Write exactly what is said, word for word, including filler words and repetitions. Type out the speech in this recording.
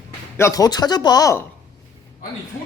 야, 더 찾아봐. 아니.